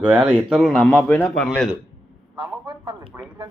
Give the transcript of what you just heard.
ఒకవేళ ఇతరులు నమ్మకపోయినా పర్లేదు. నమ్మకపోయినా పర్లేదు. ఇప్పుడు ఎందుకంటే.